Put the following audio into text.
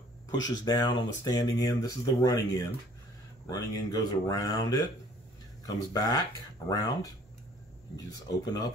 Pushes down on the standing end. This is the running end. Running end goes around it, comes back around. You just open up.